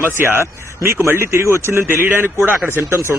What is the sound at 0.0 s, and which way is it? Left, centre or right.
Speech, right.